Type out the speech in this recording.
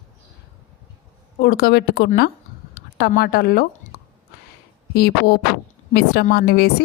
ఉడకబెట్టుకున్న టమాటాల్లో ఈ పోపు మిశ్రమాన్ని వేసి.